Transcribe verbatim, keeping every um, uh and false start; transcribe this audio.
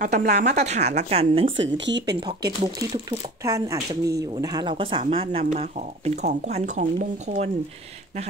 เอาตำรามาตรฐานละกันหนังสือที่เป็นพ็อกเก็ตบุ๊กที่ทุกๆท่านอาจจะมีอยู่นะคะ เราก็สามารถนำมาห่อเป็นของขวัญของมงคล นะคะ